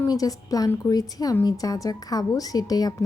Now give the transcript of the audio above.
আমি just plan করেছি আমি যা যা খাবো সেটাই।